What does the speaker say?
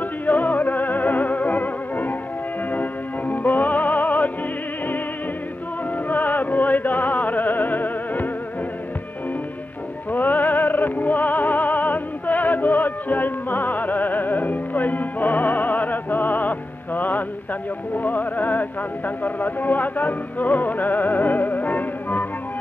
Baci tu me puoi dare, per quante gocce il mare, che importa, canta mio cuore, canta ancora la tua canzone.